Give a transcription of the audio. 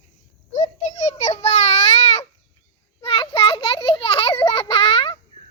কুত্তি কুত্তি মাছ মাছ।